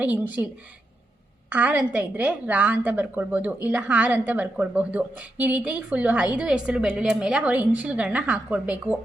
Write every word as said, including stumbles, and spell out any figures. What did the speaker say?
ಇನ್ಶಿಲ್ R ಅಂತ ಇದ್ದರೆ ರಾ ಅಂತ ಬರ್ಕೊಳ್ಬೋದು, ಇಲ್ಲ ಹಾರ್ ಅಂತ ಬರ್ಕೊಳ್ಬಹುದು. ಈ ರೀತಿಯಾಗಿ ಫುಲ್ಲು ಐದು ಎಸಳು ಬೆಳ್ಳುಳ್ಳಿಯ ಮೇಲೆ ಅವರ ಇನ್ಶಿಲ್ಗಳನ್ನ ಹಾಕ್ಕೊಳ್ಬೇಕು.